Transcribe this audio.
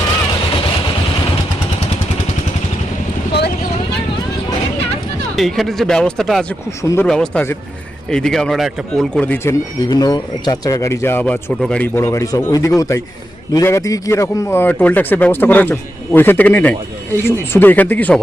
এইখানে যে ব্যবস্থাটা আছে খুব সুন্দর ব্যবস্থা আছে। এইদিকে আপনারা একটা পোল করে দিচ্ছেন, বিভিন্ন চার চাকা গাড়ি যাওয়া বা ছোটো গাড়ি বড় গাড়ি সব, ওইদিকেও তাই। দু জায়গা থেকে কি এরকম টোল ট্যাক্সের ব্যবস্থা করা হচ্ছে? ওইখান থেকে নিয়ে নেয়, শুধু এখান থেকেই সব।